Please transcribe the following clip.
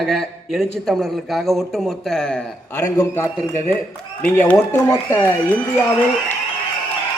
எழுச்சி தமிழர்களுக்காக ஒட்டுமொத்த அரங்கும் காத்திருந்தது. நீங்க ஒட்டுமொத்த இந்தியாவில்.